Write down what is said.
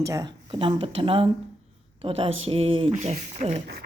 이제 그 다음부터는 또다시 이제 그